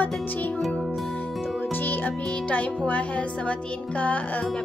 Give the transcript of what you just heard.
बहुत अच्छी हूँ। तो जी अभी टाइम हुआ है 3:15 का। मैं।